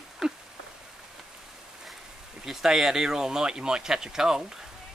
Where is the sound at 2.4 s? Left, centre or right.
Centre.